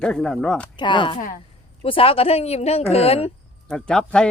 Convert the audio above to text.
เทิงนั่นเนาะ ค่ะ ค่ะ ผู้สาวก็เทิงยิ้มเทิงเขิน ก็จับใส่